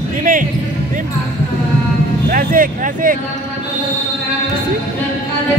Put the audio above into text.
Jimmy, Tim, Razik.